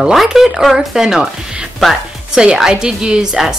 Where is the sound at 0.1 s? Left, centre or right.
Centre.